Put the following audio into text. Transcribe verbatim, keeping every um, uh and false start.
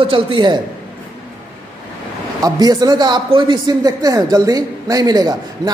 चलती है। अब B S N L का आप कोई भी सिम देखते हैं जल्दी नहीं मिलेगा।